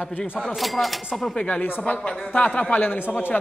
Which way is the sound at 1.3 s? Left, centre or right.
Left.